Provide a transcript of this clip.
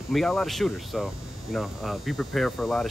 We got a lot of shooters, so be prepared for a lot of